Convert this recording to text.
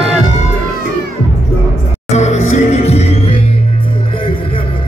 She can keep it.